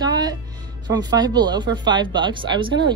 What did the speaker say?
Got from Five Below for $5. I was gonna